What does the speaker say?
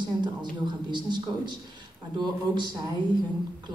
Center als yoga business coach, waardoor ook zij hun